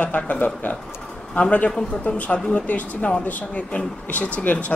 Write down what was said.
থাকা দরকার। আমরা যখন প্রথম সাধু হতে এসেছিলাম, আমাদের সঙ্গে একজন এসেছিলেন।